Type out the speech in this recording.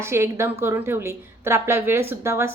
अशी एकदम करून ठेवली तर आपला वेळसुद्धा वाचतो.